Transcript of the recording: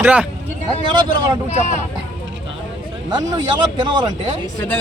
నన్ను ఎలా పిలవాలంటే చెప్పను. నన్ను ఎలా పిలవాలంటే.